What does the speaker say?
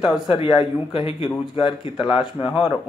अवसर या यूं कहे कि रोजगार की तलाश में है और।